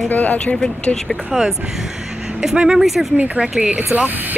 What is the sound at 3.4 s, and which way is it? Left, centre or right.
Speech, centre.